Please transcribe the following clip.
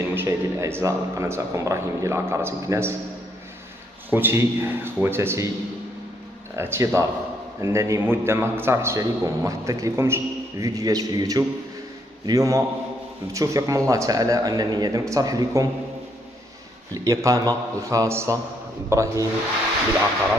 المشاهدين الأعزاء، القناة تاعكم إبراهيم للعقارات مكناس. خوتي خواتاتي، اعتذار انني مده ما اقترحت عليكم، ما حطيت لكمش فيديوهات في اليوتيوب. اليوم بتوفيق من الله تعالى انني غادي نقترح لكم الإقامة الخاصة إبراهيم للعقارات.